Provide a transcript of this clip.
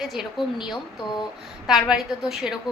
যেরকম নিয়ম, তো তার বাড়িতে তো সেরকম।